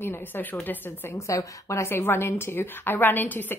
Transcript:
You know, social distancing. So when I say run into, I ran into